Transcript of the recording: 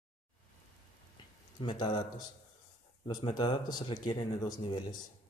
Metadatos. Los metadatos se requieren en dos niveles.